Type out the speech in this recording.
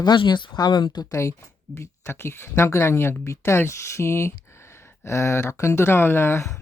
Przeważnie słuchałem tutaj takich nagrań jak Beatlesi, rock'n'rolle.